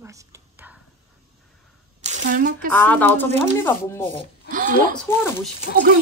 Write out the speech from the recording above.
맛있겠다. 잘 먹겠습니다. 아, 나 어차피 현미밥 못 먹어. 소화를 못 시켜. 그럼.